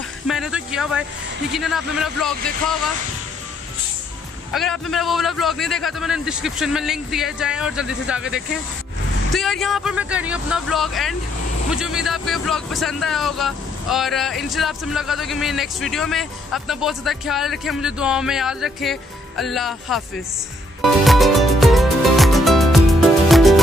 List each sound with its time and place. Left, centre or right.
0.3 s speech: centre
4.5 s speech: centre
20.8 s music: centre